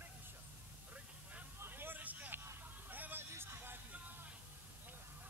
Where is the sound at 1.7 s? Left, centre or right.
Right.